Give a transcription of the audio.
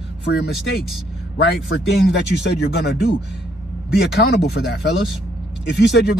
For your mistakes, right? For things that you said you're gonna do. Be accountable for that, fellas. If you said you're